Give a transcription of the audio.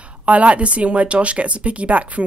I like the scene where Josh gets a piggyback from